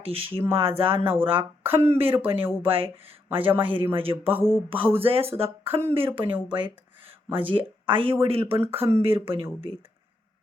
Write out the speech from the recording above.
पाठीशी माझा नवरा खंबीरपणे उभा आहे. माझ्या माहेरी माझे भाऊ भाऊजयासुद्धा खंबीरपणे उभा आहेत. माझी आई वडील पण खंबीरपणे उभे आहेत.